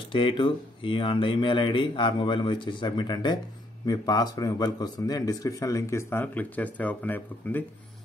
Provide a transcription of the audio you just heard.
State and email ID or mobile number ఇచ్చేసి submit అంటే మీ password మొబైల్కి వస్తుంది. And description link ఇస్తాను, క్లిక్ చేస్తే ఓపెన్ అయిపోతుంది.